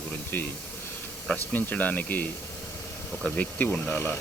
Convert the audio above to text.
గురించి ప్రశ్నించడానికి ఒక వ్యక్తి ఉండాలా.